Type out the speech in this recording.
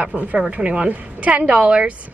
From Forever 21. $10.